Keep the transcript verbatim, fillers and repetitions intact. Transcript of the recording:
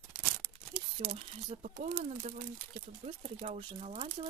И все, запаковано довольно-таки тут быстро. Я уже наладила.